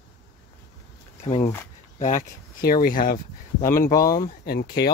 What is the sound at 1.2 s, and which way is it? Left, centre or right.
Speech, left.